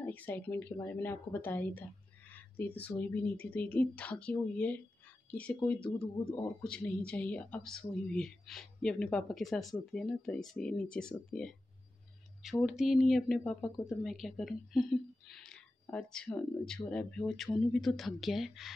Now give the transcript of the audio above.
Excitement के बारे में मैंने आपको बताया ही था। तो ये तो सोई भी नहीं थी, तो इतनी थकी हुई है कि इसे कोई दूध वूध और कुछ नहीं चाहिए, अब सोई हुई है। ये अपने पापा के साथ सोती है ना, तो इसलिए नीचे सोती है, छोड़ती ही नहीं है अपने पापा को, तो मैं क्या करूँ। और छोरा भी, वो छोनू भी तो थक गया है।